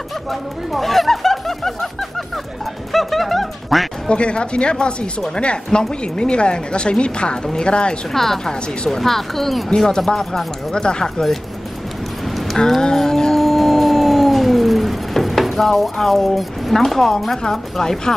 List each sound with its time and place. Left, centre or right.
0.3 s speech: centre
2.9 s music: centre
4.1 s a woman's voice: left
8.1 s speech: centre
8.5 s speech: left
9.0 s music: centre
9.8 s speech: centre
10.7 s speech: left
12.3 s a sound: centre
12.9 s music: centre
13.4 s howl: centre
16.7 s speech: centre